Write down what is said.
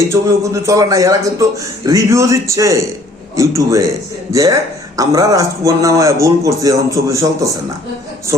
এই ছবিও কিন্তু চলে না। এরা কিন্তু রিভিউ দিচ্ছে ইউটিউবে যে আমরা রাজকুমার নামায় ভুল করছি, এখন ছবি চলতেছে না।